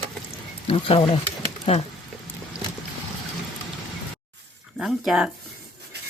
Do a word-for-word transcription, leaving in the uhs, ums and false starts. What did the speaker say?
เอาเข้าเลยค่ะ หลังจาก